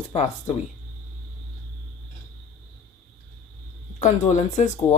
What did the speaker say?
Passed away. Condolences go